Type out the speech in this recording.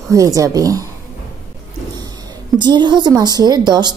হয়ে যাবে। জিলহজ মাসের 10